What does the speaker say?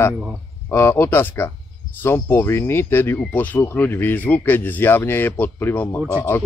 Otázka. Som povinný tedy uposluchnúť výzvu, keď zjavne je pod vplyvom alkoholu?